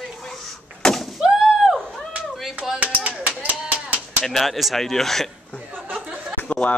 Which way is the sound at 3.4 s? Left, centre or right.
Right.